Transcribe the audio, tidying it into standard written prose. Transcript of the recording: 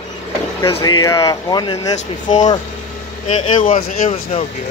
Because the one in this before, it was no good.